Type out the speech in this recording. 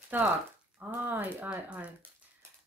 Так, ай, ай, ай.